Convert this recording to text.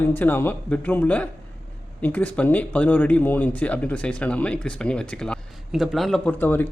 Inch நாம் பெட்ரூமில் increase பண்ணி 11 அடி 3 இன்ச்சு அப்படின்ற சைஸில் நம்ம இன்க்ரீஸ் பண்ணி வச்சுக்கலாம். இந்த பிளானில் பொறுத்த வரைக்கும்.